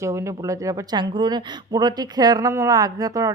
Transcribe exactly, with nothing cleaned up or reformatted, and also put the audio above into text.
ജോബിന്റെ ബുള്ളറ്റിൽ. അപ്പോൾ ചങ്ക്രൂവിന് ബുള്ളറ്റിൽ കയറണം എന്നുള്ള ആഗ്രഹത്തോടെ.